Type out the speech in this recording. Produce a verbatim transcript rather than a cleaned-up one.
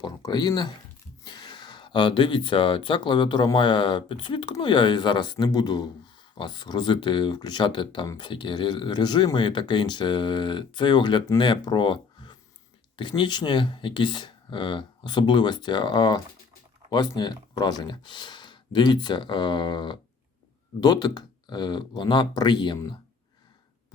України. Дивіться, ця клавіатура має підсвітку. Ну, я її зараз не буду вас грузити, включати там всякі режими і таке інше. Цей огляд не про технічні якісь е, особливості, а власні враження. Дивіться, е, дотик е, вона приємна.